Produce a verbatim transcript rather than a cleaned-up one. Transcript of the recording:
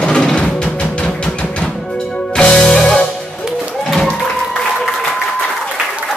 (no speech)